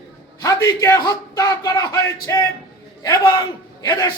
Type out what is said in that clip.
হাদিকে হত্যা করা হয়েছে এবং এদেশ।